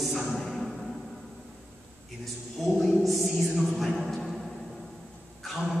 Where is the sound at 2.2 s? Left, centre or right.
Centre.